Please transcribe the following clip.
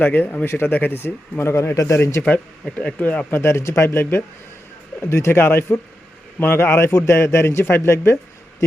লাগে আমি সেটা দেখা দিচ্ছি। মনে করেন এটা 1.5 ইঞ্চি পাইপ, একটু আপনার 1.5 ইঞ্চি পাইপ লাগবে, 2 থেকে 2.5 ফুট। মনে করেন 2.5 ফুট 1.5 ইঞ্চি পাইপ লাগবে।